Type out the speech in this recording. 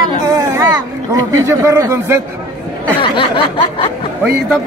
Como pinche perro con Z. Oye, está.